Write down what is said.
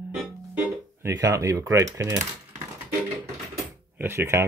You can't leave a grape, can you? Yes, you can.